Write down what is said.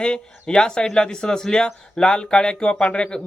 आहे. या साईडला दिसत असलेल्या लाल, काळ्या किंवा पांढऱ्या.